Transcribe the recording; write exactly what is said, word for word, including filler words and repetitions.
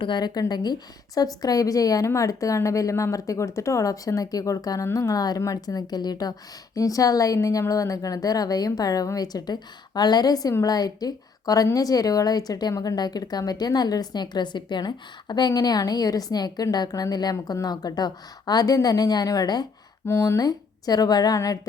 കൂട്ടുകാരൊക്കെ ഉണ്ടെങ്കിൽ സബ്സ്ക്രൈബ് ചെയ്യാനും അടുത്ത് കാണുന്ന ബെല്ലും അമർത്തി കൊടുത്തിട്ട് ഓൾ ഓപ്ഷൻ നെക്കി കൊടുക്കാനൊന്നും നിങ്ങളാരും മടിച്ച് നിൽക്കല്ലേ കേട്ടോ. ഇൻഷാ അല്ലാ ഇന്ന് നമ്മൾ വന്നിരിക്കണത് റവയും പഴവും വെച്ചിട്ട് വളരെ സിമ്പിളായിട്ട് കുറഞ്ഞ ചേരുവകൾ വെച്ചിട്ട് നമുക്ക് ഉണ്ടാക്കിയെടുക്കാൻ പറ്റിയ നല്ലൊരു സ്നാക്ക് റെസിപ്പിയാണ്. അപ്പോൾ എങ്ങനെയാണ് ഈ ഒരു സ്നാക്ക് ഉണ്ടാക്കണമെന്നില്ല നമുക്കൊന്ന് നോക്കട്ടോ. ആദ്യം തന്നെ ഞാനിവിടെ മൂന്ന് ചെറുപഴമാണ് എടുത്ത്.